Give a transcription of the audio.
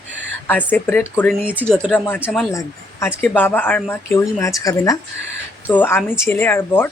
আর separate করে নিয়েছি যতটা মাছ আমার লাগবে। আজকে বাবা আর মা কেউই মাছ খাবে না, তো আমি, ছেলে আর বর।